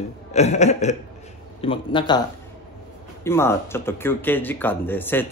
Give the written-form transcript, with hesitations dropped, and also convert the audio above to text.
今なんか今ちょっと休憩時間で生徒。